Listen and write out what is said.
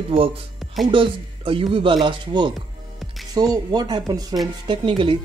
It works. How does a UVBallast work? So what happens, friends, technically,